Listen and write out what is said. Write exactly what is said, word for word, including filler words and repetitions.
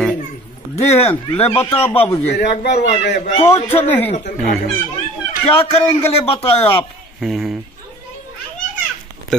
दी है ले बताओ बाबूजी, कुछ नहीं, क्या करेंगे ले बताओ आप। हम्म। तो।